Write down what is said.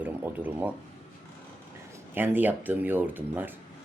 O durumu. Kendi yaptığım yoğurdum var.